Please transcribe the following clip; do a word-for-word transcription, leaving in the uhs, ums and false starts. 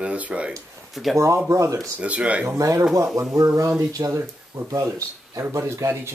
That's right. Forget We're all brothers. That's right. No matter what, when we're around each other, we're brothers. Everybody's got each